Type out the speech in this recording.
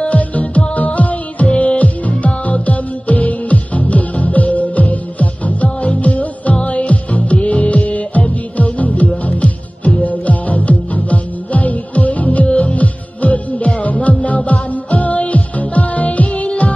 Như thói dệt bao tâm tình, mình đờ đèn giặc roi nước soi để em đi thông đường, kia gà rừng vàng gáy cuối nương, vượt đèo ngang nào bạn ơi tay.